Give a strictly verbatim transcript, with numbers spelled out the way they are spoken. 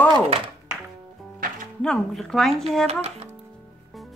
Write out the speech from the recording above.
Oh. Nou, moet ik een kleintje hebben.